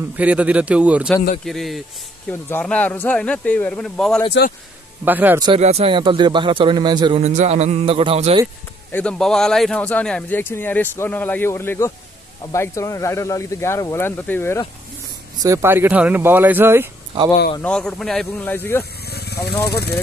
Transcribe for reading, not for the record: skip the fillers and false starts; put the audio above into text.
फेरि यतातिर त्यो उहरू छ नि त, के अरे के भन्छ झरनाहरू छ होइन, त्यही भएर पनि बबालै छ। बाख्राहरू चरिरहेको छ यहाँ तलतिर, बाख्रा चराउने मान्छेहरू हुनुहुन्छ, आनन्दको ठाउँ छ है, एकदम बबालै ठाउँ छ। अनि हामी चाहिँ एकछिन यहाँ रेस्ट गर्नको लागि ओर्लेको, अब बाइक चलाउने राइडरलाई अलिकति गाह्रो होला नि त, त्यही भएर। सो यो पारीको ठाउँहरू पनि बबालै छ है। अब नगरकोट पनि आइपुग्नु लागिसक्यो। अब नगरकोट धेरै।